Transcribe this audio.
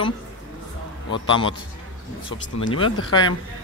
Вот там вот, собственно, не мы отдыхаем.